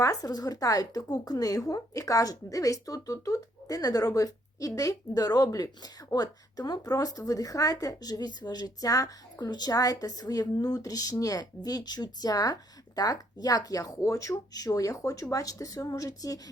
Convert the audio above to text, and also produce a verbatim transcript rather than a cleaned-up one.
Вас розгортають таку книгу і кажуть: дивись, тут, тут, тут, ти не доробив. Іди, дороблюй. От, тому просто видихайте, живіть своє життя, включайте своє внутрішнє відчуття, так, як я хочу, що я хочу бачити в своєму житті.